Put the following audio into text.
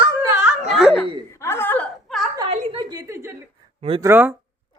હાલો હાલો, આમ હાલી ન ગઈ તો જલ્દી. મિત્રો.